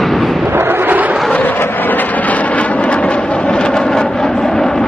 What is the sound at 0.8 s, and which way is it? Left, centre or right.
Vehicle, right.